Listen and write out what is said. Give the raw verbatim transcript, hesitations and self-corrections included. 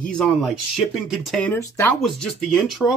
He's on like shipping containers. That was just the intro.